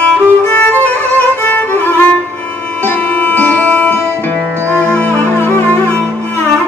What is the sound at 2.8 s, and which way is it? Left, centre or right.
Music, left.